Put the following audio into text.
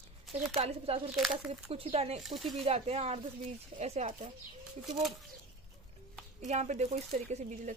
जैसे 40-50 रुपये का सिर्फ कुछ ही दाने, कुछ ही बीज आते हैं, 8-10 बीज ऐसे आते हैं, क्योंकि वो यहाँ पे देखो इस तरीके से बीज।